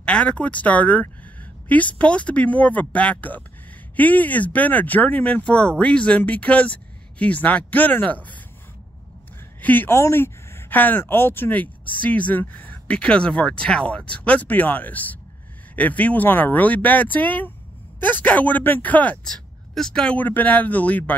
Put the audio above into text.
Adequate starter. He's supposed to be more of a backup. He has been a journeyman for a reason because he's not good enough. He only had an alternate season because of our talent. Let's be honest. If he was on a really bad team, this guy would have been cut. This guy would have been out of the league by